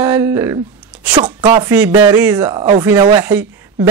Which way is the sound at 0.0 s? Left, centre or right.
Centre.